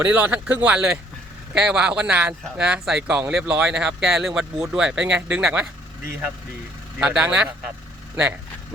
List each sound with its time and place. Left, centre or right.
0.0 s speech: right
7.0 s speech: centre